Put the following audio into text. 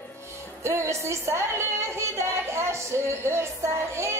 Őszi szellő, hideg eső, ősszel.